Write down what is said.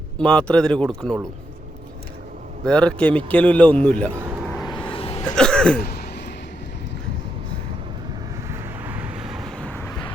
മാത്രമേ ഇതിന് കൊടുക്കണുള്ളൂ. വേറെ കെമിക്കലും ഇല്ല, ഒന്നുമില്ല.